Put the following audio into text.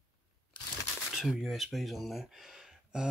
Two USBs on there.